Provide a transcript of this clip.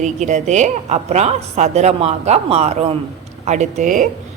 இருக்கிறது, அப்புறம் சதுரமாக மாறும். அடுத்து.